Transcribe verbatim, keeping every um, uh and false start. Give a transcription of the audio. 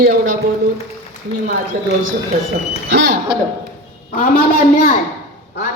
एवढा बोलून मी माझे दोन शब्द संप- हा, हॅलो, आम्हाला न्याय.